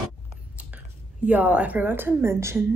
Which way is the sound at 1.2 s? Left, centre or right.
Right.